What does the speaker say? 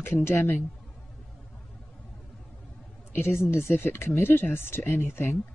Condemning. "It isn't as if it committed us to anything,"